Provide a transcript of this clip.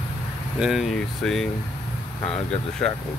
Then you see how I got the shackle.